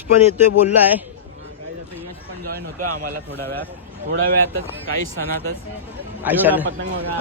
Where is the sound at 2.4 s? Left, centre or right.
Right.